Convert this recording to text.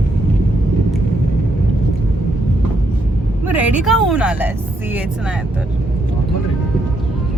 मग रेडी का होऊन आलाय? सीएच नाही तर. नॉर्मल.